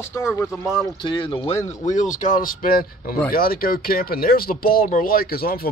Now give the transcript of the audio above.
Started with the Model T, and the wheels got to spin, and we got to go camping. There's the Baltimore Light, because I'm from